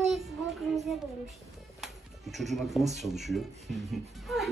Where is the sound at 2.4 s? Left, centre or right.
Centre.